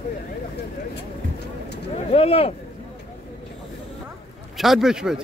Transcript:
يلا. شحال باش؟